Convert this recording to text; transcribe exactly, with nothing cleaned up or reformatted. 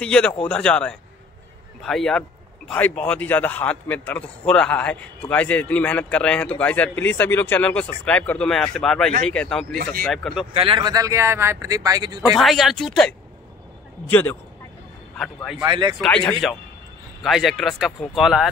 ये देखो उधर जा रहे हैं भाई यार, भाई बहुत ही ज़्यादा हाथ में दर्द हो रहा है। तो गाइस यार इतनी मेहनत कर रहे हैं, तो गाइस यार प्लीज़ सभी लोग चैनल को सब्सक्राइब कर दो। मैं आपसे बार बार यही कहता हूँ, प्लीज़ सब्सक्राइब कर दो। कलर बदल गया है हमारे प्रदीप भाई के जूते। भाई यार जूते ये देखो, हटो गाइस, गाइस हट जाओ। गाइस एक्ट्रेस का कॉल आया।